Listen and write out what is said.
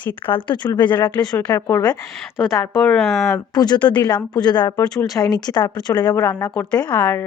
শীতকাল তো চুল ভেজা রাখলে শরীর খারাপ করবে। তো তারপর পুজো তো দিলাম, পুজো দেওয়ার পর চুল ছাড়িয়ে নিচ্ছি, তারপর চলে যাব রান্না করতে। আর।